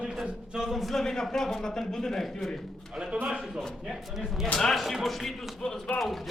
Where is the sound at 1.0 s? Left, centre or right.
Centre.